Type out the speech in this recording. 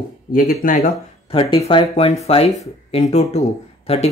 ये कितना आएगा 35.5 इंटू 2, 30।